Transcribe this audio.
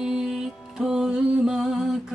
っとうまく。